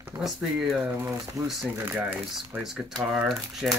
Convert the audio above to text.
He must be one of those blues singer guys. Plays guitar, piano.